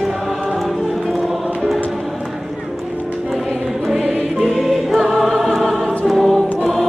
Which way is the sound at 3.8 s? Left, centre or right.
Centre.